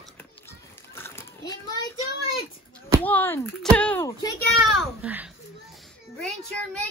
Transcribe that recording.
He might do it. 1, 2. Kick out. Brain.